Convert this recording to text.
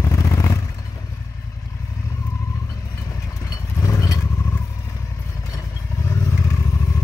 (no speech)